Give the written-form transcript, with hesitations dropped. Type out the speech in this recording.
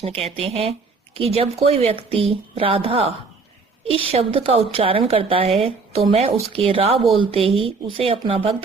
कहते हैं कि जब कोई व्यक्ति राधा इस शब्द का उच्चारण करता है तो मैं उसके रा बोलते ही उसे अपना भक्त।